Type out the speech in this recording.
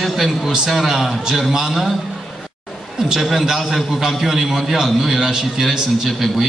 Începem cu seara germană, începem de altfel cu campionii mondiali, nu era și firesc să începem cu ei.